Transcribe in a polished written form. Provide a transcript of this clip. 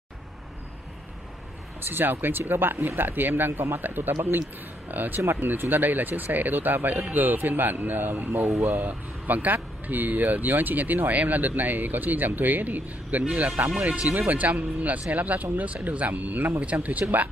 Xin chào quý anh chị và các bạn, hiện tại thì em đang có mặt tại Toyota Bắc Ninh. Trước mặt chúng ta đây là chiếc xe Toyota Vios G phiên bản màu vàng cát. Thì nhiều anh chị nhắn tin hỏi em là đợt này có chương trình giảm thuế thì gần như là 80 đến 90% là xe lắp ráp trong nước sẽ được giảm 50% thuế trước bạ.